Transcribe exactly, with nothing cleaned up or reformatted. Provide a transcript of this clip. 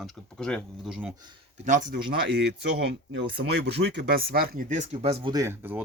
Покажи в довжину. п'ятнадцять довжина і цього е, самої буржуйки без верхніх дисків, без води. Без води.